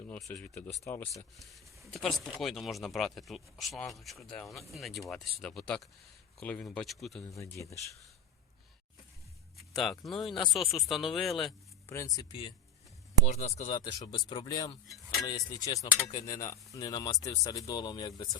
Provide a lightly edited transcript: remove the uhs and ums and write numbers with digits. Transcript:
Воно все звідти досталося. І тепер спокійно можна брати ту шлангочку, де вона, і надівати сюди, бо так, коли він в бачку, то не надінеш. Так, ну і насос установили. В принципі, можна сказати, що без проблем. Але, якщо чесно, поки не намастив солідолом, якби це.